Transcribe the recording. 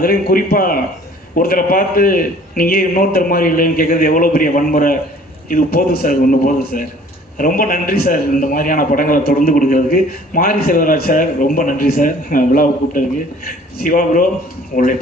அதுலேயும் குறிப்பாக ஒருத்தரை பார்த்து நீங்கள் இன்னொருத்தர் மாதிரி இல்லைன்னு கேட்குறது எவ்வளோ பெரிய வன்முறை. இது போதும் சார், ஒன்று போதும் சார். ரொம்ப நன்றி சார், இந்த மாதிரியான படங்களை தொடர்ந்து கொடுக்கறதுக்கு. மாரி செல்வராஜ் சார் ரொம்ப நன்றி சார் விழாவை கூப்பிட்டதுக்கு. சிவா ப்ரோ உங்களுடைய.